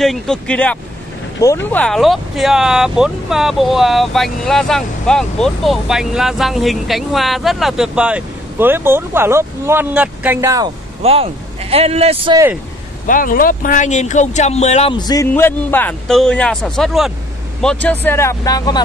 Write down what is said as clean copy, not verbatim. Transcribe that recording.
Trình cực kỳ đẹp. Bốn quả lốp thì bốn bộ vành la răng. Vâng, bốn bộ vành la răng hình cánh hoa rất là tuyệt vời, với bốn quả lốp ngon ngật cành đào. Vâng, LC. Vâng, lốp 2015 zin nguyên bản từ nhà sản xuất luôn. Một chiếc xe đẹp đang có mặt.